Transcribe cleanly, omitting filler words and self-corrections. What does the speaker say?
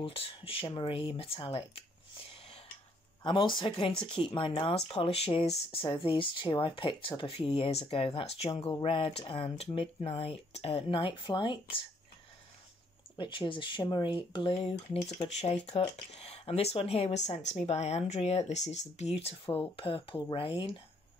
Shimmery metallic. I'm also going to keep my NARS polishes. So these two I picked up a few years ago. That's Jungle Red and Midnight Night Flight, which is a shimmery blue, needs a good shake up. And this one here was sent to me by Andrea. This is the beautiful Purple Rain.